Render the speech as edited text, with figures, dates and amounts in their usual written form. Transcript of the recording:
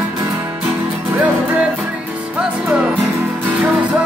Well, the red-faced hustler shows up.